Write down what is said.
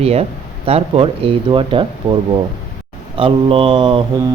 তারপর এই দোয়াটা পড়ব। আল্লাহুম্মা।